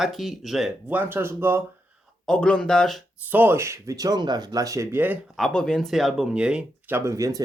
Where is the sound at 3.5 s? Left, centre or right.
Right.